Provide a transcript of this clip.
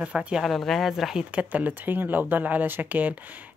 رفعتيه على الغاز رح يتكتل الطحين لو ضل على شكل.